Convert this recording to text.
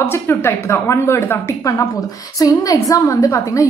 Objective type தான், one word தான், tick பண்ணா போதும். ஸோ இந்த எக்ஸாம் வந்து பாத்தீங்கன்னா